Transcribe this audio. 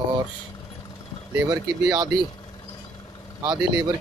और लेबर की भी आधी आधी लेबर।